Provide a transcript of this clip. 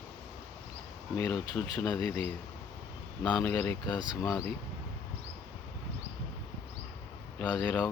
మీరు చూచున్నది ఇది నాన్నగారి యొక్క సమాధి. రాజారావు.